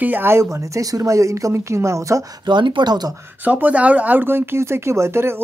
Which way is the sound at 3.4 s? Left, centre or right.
Right.